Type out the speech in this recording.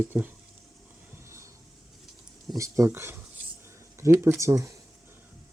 Ось так кріпиться.